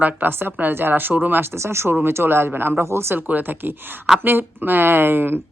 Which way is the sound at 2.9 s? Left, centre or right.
Right.